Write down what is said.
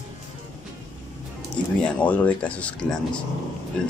Y bien, otro de Casus Clans.